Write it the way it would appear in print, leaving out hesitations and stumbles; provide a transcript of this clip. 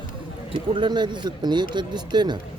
ते कुठलं नाही दिसत, पण याच्यात दिसतंय ना.